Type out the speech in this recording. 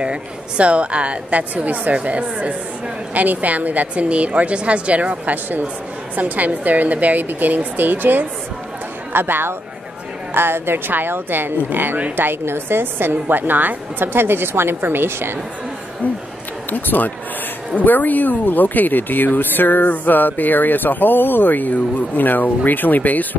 So that's who we service, is any family that's in need or just has general questions. Sometimes they're in the very beginning stages about their child and diagnosis and whatnot. And sometimes they just want information. Excellent. Where are you located? Do you serve Bay Area as a whole, or are you, regionally based?